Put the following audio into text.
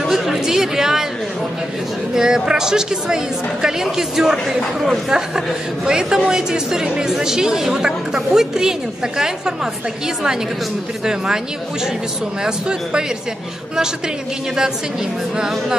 Живых людей реальные. Про шишки свои, коленки сдертые в кровь, да? Поэтому эти истории имеют значение. И вот такой тренинг, такая информация, такие знания, которые мы передаем, они очень весомые. А стоят, поверьте, наши тренинги недооценимы.